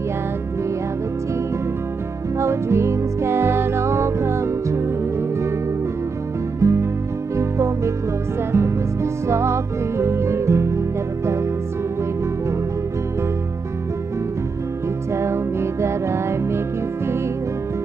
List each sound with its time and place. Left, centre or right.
2.3 s music: right
6.6 s music: right
15.1 s music: right